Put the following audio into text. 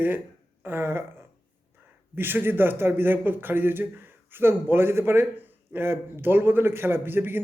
বিশ্বজিৎ দাস, তার বিধায়ক পদ খারিজ হয়েছে। সুতরাং বলা যেতে পারে দল বদলের খেলা বিজেপি কিন্তু।